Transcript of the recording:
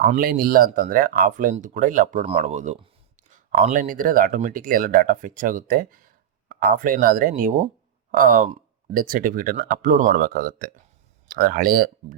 Online ಇಲ್ಲ ಅಂತಂದರೆ ಆಫ್ಲೈನ್ದು ಕೂಡ ಇಲ್ಲಿ ಅಪ್ಲೋಡ್ ಮಾಡ್ಬೋದು. ಆನ್ಲೈನ್ ಇದ್ದರೆ ಅದು ಆಟೋಮೆಟಿಕ್ಲಿ ಎಲ್ಲ ಡಾಟಾ ಫೆಚ್ ಆಗುತ್ತೆ. ಆಫ್ಲೈನ್ ಆದರೆ ನೀವು ಡೆತ್ ಸರ್ಟಿಫಿಕೇಟನ್ನು ಅಪ್ಲೋಡ್ ಮಾಡಬೇಕಾಗುತ್ತೆ. ಅಂದರೆ ಹಳೆಯ.